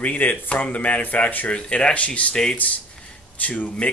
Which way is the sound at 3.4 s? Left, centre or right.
Left.